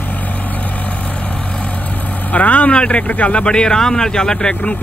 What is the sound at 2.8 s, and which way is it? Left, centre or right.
Speech, left.